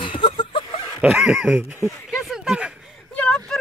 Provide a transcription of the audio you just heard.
Já jsem tam měla.